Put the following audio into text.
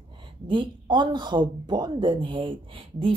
Die ongebondenheid, die